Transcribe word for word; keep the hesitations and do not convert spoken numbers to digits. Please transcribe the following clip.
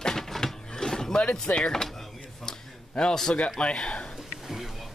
But it's there. I also got my